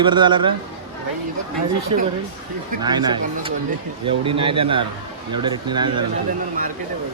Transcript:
कितीपर्यंत झाला रे? 250 पर्यंत. नाही नाही, एवढी नाही देणार, एवढ्या रेटनी नाही देणार. मार्केट.